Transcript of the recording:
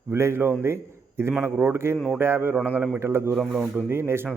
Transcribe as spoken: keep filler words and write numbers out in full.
విలేజ్లో ఉంది. ఇది మనకు రోడ్డుకి నూట యాభై రెండు వందల మీటర్ల దూరంలో ఉంటుంది. నేషనల్.